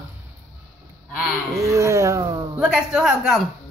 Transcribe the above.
Ew. Look, I still have gum.